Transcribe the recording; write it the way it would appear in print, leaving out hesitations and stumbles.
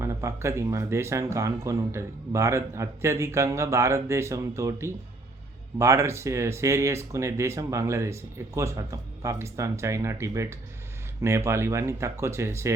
మన పక్కది, మన దేశానికి ఆనుకొని ఉంటుంది. అత్యధికంగా భారతదేశంతో బార్డర్ షేర్ చేసుకునే దేశం బంగ్లాదేశ్ ఎక్కువ శాతం. పాకిస్తాన్, చైనా, టిబెట్, నేపాల్ ఇవన్నీ తక్కువ షేర్.